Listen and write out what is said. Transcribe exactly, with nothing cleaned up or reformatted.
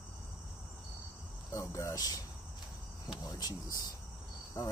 Oh gosh. Oh, Lord Jesus.